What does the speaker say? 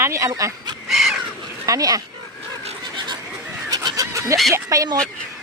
อันนี้อ่ะลูกอ่ะ อันนี้อ่ะ เยอะแยะไปหมด